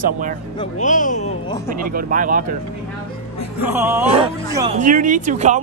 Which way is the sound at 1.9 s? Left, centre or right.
Right.